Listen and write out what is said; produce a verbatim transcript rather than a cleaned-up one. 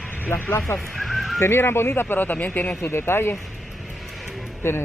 Las plazas se miran bonitas, pero también tienen sus detalles. Tienen